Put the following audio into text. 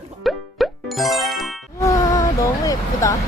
와, 너무 예쁘다.